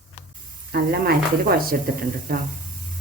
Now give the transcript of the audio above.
നല്ല മയത്തിൽ കുഴച്ചെടുത്തിട്ടുണ്ട് കേട്ടോ.